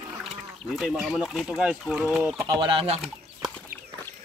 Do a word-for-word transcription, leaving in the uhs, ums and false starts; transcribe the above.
Dito yung mga manok dito guys, puro pakawala lang.